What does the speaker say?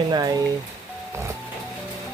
Ay.